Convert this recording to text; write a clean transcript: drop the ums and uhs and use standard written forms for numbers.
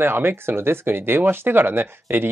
ね、アメックスのデスクに電話してからね、利